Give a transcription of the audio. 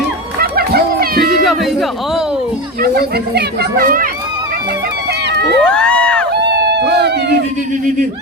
돼지표, 돼지표. 어우. 예원 대사님께서 자, 디디디디디디.